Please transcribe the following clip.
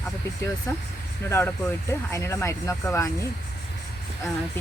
അപ്പോൾ പിറ്റേ ദിവസം എന്നോട് അവിടെ പോയിട്ട് അതിനുള്ള മരുന്നൊക്കെ വാങ്ങി.